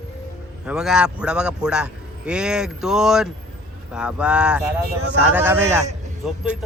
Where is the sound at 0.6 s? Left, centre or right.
Centre.